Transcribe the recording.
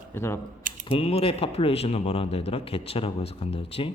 얘들아, 동물의 population은 뭐라 한다, 얘들아? 개체라고 해석한다, 그렇지?